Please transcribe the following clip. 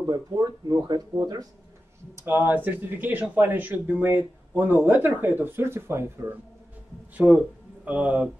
By port, no headquarters. Certification filing should be made on a letterhead of certifying firm. So.